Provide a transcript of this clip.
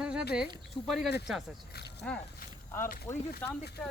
সাথে সুপারি গাছের চাষ আছে। হ্যাঁ, আর ওই যে ডান দিকটা।